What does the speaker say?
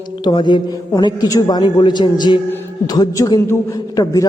তোমাদের অনেক কিছু বাণী বলেছেন যে ধৈর্য কিন্তু একটা বিরাট।